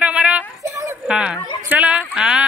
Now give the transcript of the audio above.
ମାର। ହଁ, ଚଲ, ହଁ।